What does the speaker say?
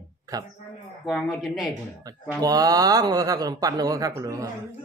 ครับ กองเอาจนได้พุ่น กองเอาครับ ปั้นเอาครับ พุ่นครับ